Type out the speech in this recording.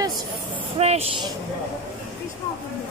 Fresh.